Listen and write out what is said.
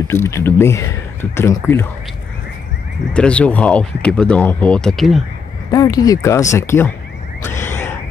YouTube, tudo bem? Tudo tranquilo? Vou trazer o Ralph aqui pra dar uma volta aqui, né? Perto de casa aqui, ó.